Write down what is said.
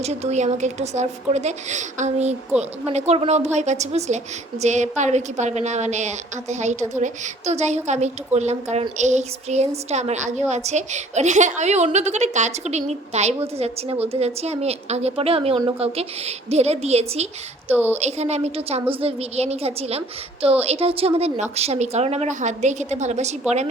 তুই আমাকে একটু সার্ভ করে দে, আমি মানে করবো না, ও ভয় পাচ্ছে বুঝলে, যে পারবে কি পারবে না, মানে হাতে হাঁড়িটা ধরে। তো যাই হোক, আমি একটু করলাম, কারণ এই এক্সপিরিয়েন্সটা আমার আগেও আছে। মানে আমি অন্য দোকানে কাজ করিনি তাই বলতে চাচ্ছি না, বলতে চাচ্ছি আমি আগে পরেও আমি অন্য কাউকে ঢেলে দিয়েছি। তো এখানে আমি একটু চামচ দিয়ে বিরিয়ানি খাচ্ছিলাম। তো এটা হচ্ছে আমাদের নকশামি, কারণ আমরা হাত দিয়ে খেতে ভালোবাসি। পরে আমি।